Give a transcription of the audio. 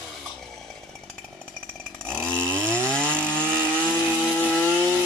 (no speech)